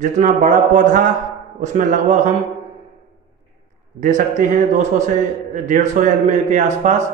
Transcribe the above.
जितना बड़ा पौधा उसमें लगभग हम दे सकते हैं 200 से 150 ml के आसपास।